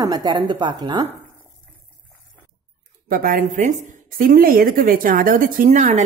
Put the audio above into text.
நம்ம திறந்து பார்க்கலாம். இப்ப பாருங்க ஃப்ரெண்ட்ஸ், சிம்ல எதுக்கு வச்சோம், அதாவது சின்ன அனல்.